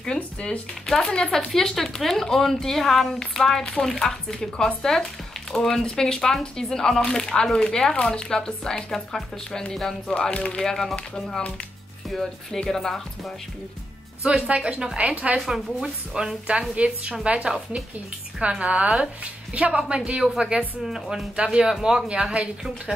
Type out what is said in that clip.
Günstig. Da sind jetzt halt 4 Stück drin und die haben 2,80 £ gekostet. Und ich bin gespannt, die sind auch noch mit Aloe Vera und ich glaube, das ist eigentlich ganz praktisch, wenn die dann so Aloe Vera noch drin haben für die Pflege danach zum Beispiel. So, ich zeige euch noch einen Teil von Boots und dann geht's schon weiter auf Nikis Kanal. Ich habe auch mein Deo vergessen und da wir morgen ja Heidi Klum treffen,